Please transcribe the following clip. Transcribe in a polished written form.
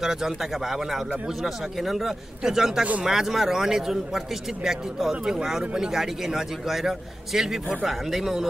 तर जनताका भावनाहरूलाई बुझ्न सकेनन् र त्यो जनताको माझमा रहने जुन प्रतिष्ठित व्यक्तित्वहरू थिए उहाँहरू पनि गाडीकै नजिक गएर सेल्फी फोटो हान्दैमा।